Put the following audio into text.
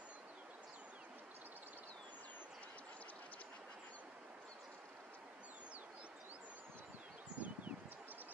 (no speech)